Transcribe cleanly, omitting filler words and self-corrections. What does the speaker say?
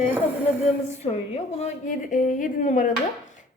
Hazırladığımızı söylüyor. Bunu 7 numaralı.